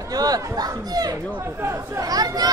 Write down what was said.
Партнер!